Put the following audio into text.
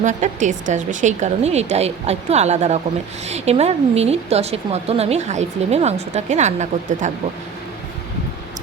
একটা টেস্ট আসবে, সেই কারণেই এটা একটু আলাদা রকমের। এবার মিনিট 10 মতন আমি হাই ফ্লেমে মাংসটাকে রান্না করতে থাকবো।